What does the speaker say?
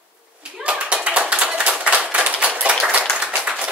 Дякуємо.